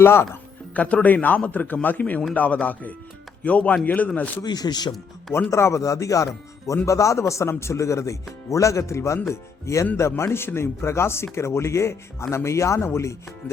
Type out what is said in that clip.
Lord. கர்த்தருடைய நாமத்திற்கு மகிமை உண்டாவதாக. யோவான் எழுதின சுவிசேஷம் 1வது அதிகாரம் 9வது வசனம் சொல்லுகிறது, உலகத்தில் வந்து எந்த மனுஷனையும் பிரகாசிக்கிற ஒளியே அந்த மெய்யான ஒளி. இந்த